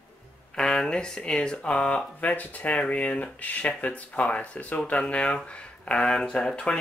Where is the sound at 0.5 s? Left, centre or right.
Centre.